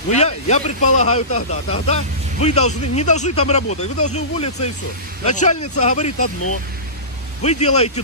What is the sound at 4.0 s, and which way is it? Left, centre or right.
Speech, left.